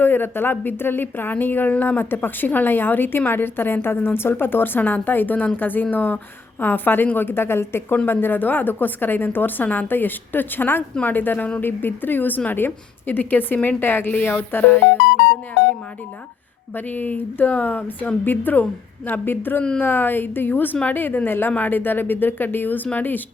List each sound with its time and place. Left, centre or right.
0.0 s speech: left
16.7 s speech: left